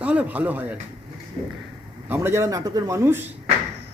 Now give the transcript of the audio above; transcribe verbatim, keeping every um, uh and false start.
তাহলে ভালো হয় আর কি। আমরা যারা নাটকের মানুষ।